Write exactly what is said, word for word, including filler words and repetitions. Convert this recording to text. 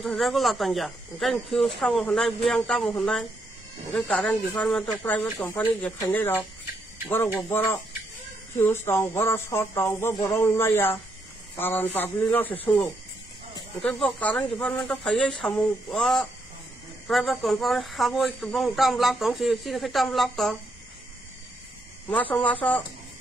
Regular tongya hingke fuse tamo hwnai biyang tamo hwnai hingke current department private company je khainai rok borok bo borok fuse tong borok short tong bo borok maya paran public no se sungo hingke bo current department phaiye samung o private company haboi bong tam lab tong si sini khai tam lab tong maso maso.